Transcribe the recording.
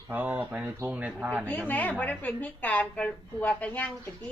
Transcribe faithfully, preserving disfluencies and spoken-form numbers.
โอ้ไปในทุ่งในท่าใน ตะกี้แม่บ่ได้เป็นพิการกับผัวก็ยังตะกี้.